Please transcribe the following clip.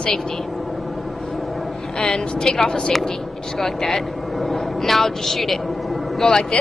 Safety. And take it off of safety. You just go like that. Now just shoot it. Go like this.